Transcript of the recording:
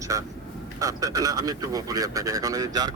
আচ্ছা আচ্ছা, না আমি একটু বলি আপনাকে এখন এই যার।